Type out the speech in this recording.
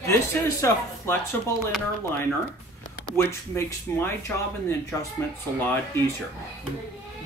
This is a flexible innerliner, which makes my job and the adjustments a lot easier.